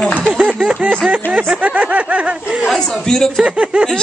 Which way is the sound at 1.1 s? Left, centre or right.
Right.